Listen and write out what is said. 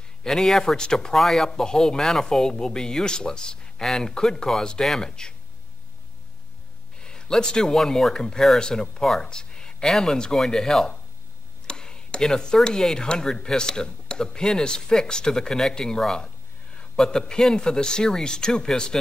Any efforts to pry up the whole manifold will be useless and could cause damage. Let's do one more comparison of parts. Anlin's going to help. In a 3800 piston, the pin is fixed to the connecting rod, but the pin for the Series 2 piston